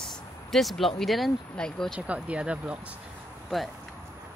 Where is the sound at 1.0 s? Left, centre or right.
Centre.